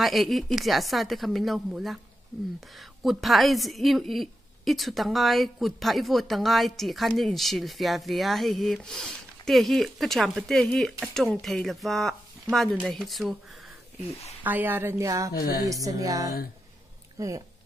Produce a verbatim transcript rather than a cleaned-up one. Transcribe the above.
E i i tliah sa te kha min lo hmuh la. Kut phah i i i chhut a ngai, kut phah i vote a ngai tih khan in inhrilhfiah ve a. Hei hi te hi ka thianpa te hi a tawng thei lova, Manuna hi chu ih I R ania, police ania hei.